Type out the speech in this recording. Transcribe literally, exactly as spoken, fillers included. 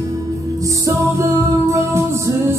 So the roses.